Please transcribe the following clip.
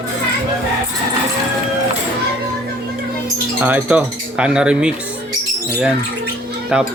Ito, Canary Mix. Ayan. Tapos